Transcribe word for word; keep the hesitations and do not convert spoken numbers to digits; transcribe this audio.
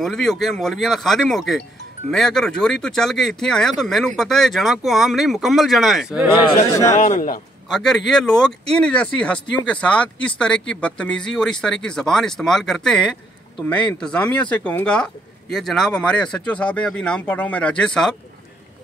मौलवी होके, मौलवियां का खादिम होके, मैं अगर रजौरी तो चल के इत्थे आया तो मैनू पता है जना को आम नहीं, मुकम्मल जना है। अगर ये लोग इन जैसी हस्तियों के साथ इस तरह की बदतमीज़ी और इस तरह की ज़बान इस्तेमाल करते हैं तो मैं इंतज़ामिया से कहूँगा, ये जनाब हमारे S H O साहब हैं, अभी नाम पढ़ रहा हूँ मैं, राजेश साहब।